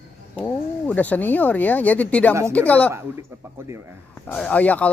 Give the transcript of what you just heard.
Oh, udah senior ya. Jadi tidak mungkin kalau Pak Kodir. Ya kalau.